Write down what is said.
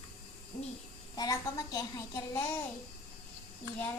นี่แล้วเราก็มาแกะหอยกันเลย นี่แล้ว